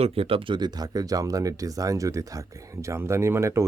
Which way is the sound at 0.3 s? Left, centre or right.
Right.